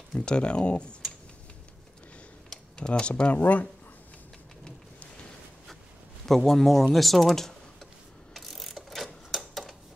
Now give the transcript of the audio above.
And take that off. That's about right. Put one more on this side.